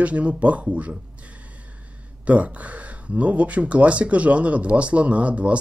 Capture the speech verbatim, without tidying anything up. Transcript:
Похуже. Так, ну, в общем, классика жанра. Два слона, два.